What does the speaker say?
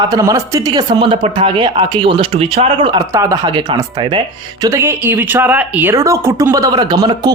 ಆತನ ಮನಸ್ಥಿತಿಗೆ ಸಂಬಂಧಪಟ್ಟ ಹಾಗೆ ಆಕೆಗೆ ಒಂದಷ್ಟು ವಿಚಾರಗಳು ಅರ್ಥ ಆದ ಹಾಗೆ ಕಾಣಿಸ್ತಾ ಇದೆ. ಜೊತೆಗೆ ಈ ವಿಚಾರ ಎರಡೂ ಕುಟುಂಬದವರ ಗಮನಕ್ಕೂ.